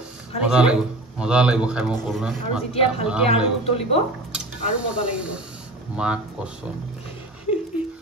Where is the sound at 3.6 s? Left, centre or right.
Left.